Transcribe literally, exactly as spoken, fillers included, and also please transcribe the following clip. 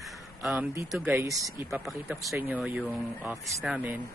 Um, dito guys, ipapakita ko sa inyo yung office namin.